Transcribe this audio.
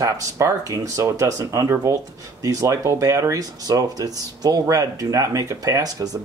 Stop sparking so it doesn't undervolt these LiPo batteries. So if it's full red, do not make a pass because the